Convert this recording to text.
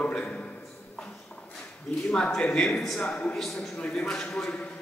Problem. Vi imate Nemca u istočnoj Njemačkoj.